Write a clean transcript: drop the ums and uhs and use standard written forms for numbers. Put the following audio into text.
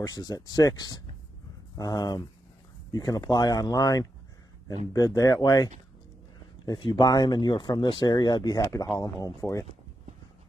Horses at 6. You can apply online and bid that way. If you buy them and you're from this area, I'd be happy to haul them home for you.